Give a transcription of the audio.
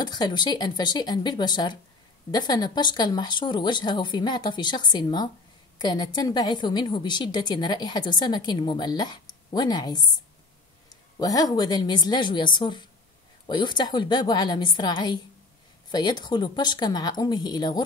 المدخل شيئا فشيئا بالبشر، دفن باشكا المحشور وجهه في معطف شخص ما كانت تنبعث منه بشدة رائحة سمك مملح ونعس. وها هو ذا المزلاج يصر، ويفتح الباب على مصراعيه، فيدخل باشكا مع أمه إلى غرفة.